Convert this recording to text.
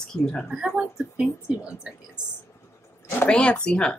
Cute, huh? I have like the fancy ones, I guess. Fancy, huh?